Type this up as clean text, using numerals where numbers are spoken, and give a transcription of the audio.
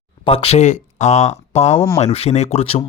പക്ഷേ ആ പാവം മനുഷ്യനെക്കുറിച്ചും.